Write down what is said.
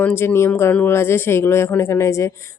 যে নিয়মকানুনগুলো আছে সেইগুলো এখন এখানে যে।